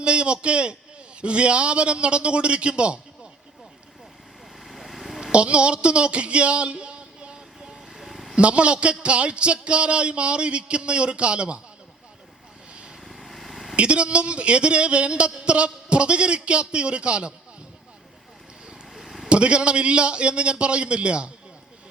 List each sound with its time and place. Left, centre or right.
0.0 s a man's voice: right
4.6 s vehicle: centre
5.3 s a sound: right
7.9 s vehicle: centre
8.4 s speech: right
13.1 s vehicle: centre
13.7 s speech: right
18.9 s vehicle: centre
19.3 s speech: right